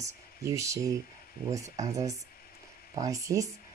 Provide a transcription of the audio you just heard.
you share with others. Pisces.